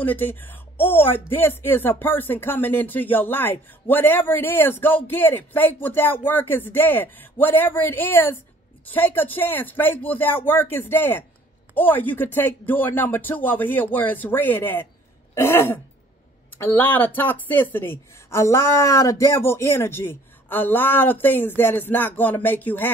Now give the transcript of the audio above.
Or this is a person coming into your life. Whatever it is, go get it. Faith without work is dead. Whatever it is, take a chance. Faith without work is dead. Or you could take door number 2 over here where it's red at. A lot of toxicity, a lot of devil energy, a lot of things that is not going to make you happy.